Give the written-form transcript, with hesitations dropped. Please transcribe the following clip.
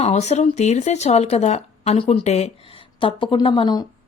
అవసరం తీరితే చాలు కదా అనుకుంటే తప్పకుండా మనం.